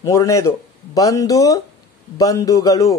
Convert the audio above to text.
ಮೂರನೇದು ಬಂಧು ಬಂಧುಗಳು.